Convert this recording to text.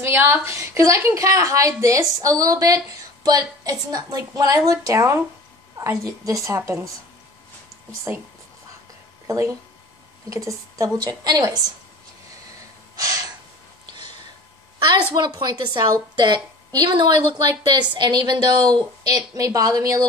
Me off, because I can kind of hide this a little bit, but it's not like when I look down, this happens. I'm just like, fuck, really? I get this double chin. Anyways, I just want to point this out that even though I look like this, and even though it may bother me a little